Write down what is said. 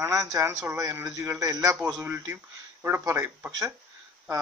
കാണാൻ ചാൻസ് ഉള്ള എനർജികളുടെ എല്ലാ പോസിബിലിറ്റിയും ഇവിടെ പറയും. പക്ഷെ